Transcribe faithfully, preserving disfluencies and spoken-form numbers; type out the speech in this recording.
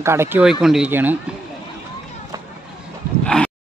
കടയ്ക്ക് പോയിക്കൊണ്ടിരിക്കുകയാണ്.